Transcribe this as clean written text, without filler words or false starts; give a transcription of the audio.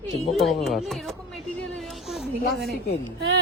বোকা বোকা গাছ। এরকম মেটেরিয়াল এরকম করে ভেঙে মানে প্লাস্টিকেরই। হ্যাঁ।